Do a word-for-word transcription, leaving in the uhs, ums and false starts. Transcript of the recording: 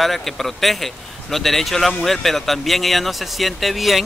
Que protege los derechos de la mujer, pero también ella no se siente bien.